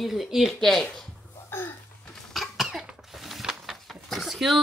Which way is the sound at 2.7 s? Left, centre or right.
Centre.